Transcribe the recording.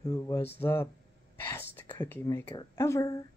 who was the best cookie maker ever.